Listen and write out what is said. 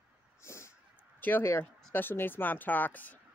Jill here, Special Needs Mom Talks.